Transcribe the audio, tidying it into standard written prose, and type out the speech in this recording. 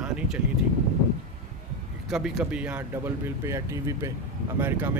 नहीं चली थी। कभी कभी यहाँ डबल बिल पे या टीवी पे अमेरिका में।